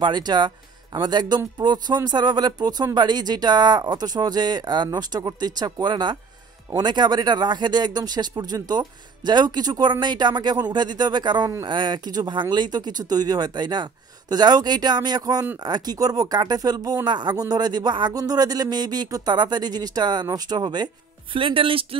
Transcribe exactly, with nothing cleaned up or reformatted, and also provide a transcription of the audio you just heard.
বাড়িটা আমাদের একদম প্রথম সার্ভাইভালের প্রথম বাড়ি, যেটা অত সহজে নষ্ট করতে ইচ্ছা করে না। অনেকে আবার এটা রাখে দেয় একদম শেষ পর্যন্ত। যাই হোক, কিছু করার নাই, এটা আমাকে এখন উঠে দিতে হবে, কারণ কিছু ভাঙলেই তো কিছু তৈরি হয়, তাই না? তো যাই হোক, এইটা আমি এখন কি করব, কাটে ফেলবো না আগুন ধরে দিব? আগুন ধরে দিলে মেবি একটু তাড়াতাড়ি জিনিসটা নষ্ট হবে। Flint and still.